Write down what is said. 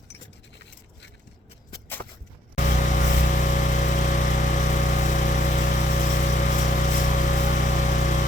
(no speech)